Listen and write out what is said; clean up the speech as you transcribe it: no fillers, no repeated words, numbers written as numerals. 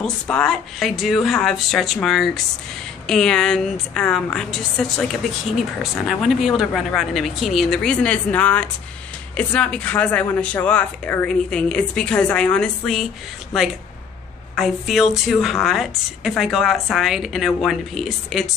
Spot. I do have stretch marks, and I'm just such like a bikini person. I want to be able to run around in a bikini, and the reason is not, it's not because I want to show off or anything. It's because I honestly, like, I feel too hot if I go outside in a one piece.